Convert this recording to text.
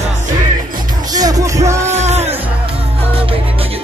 Liverpool Pride.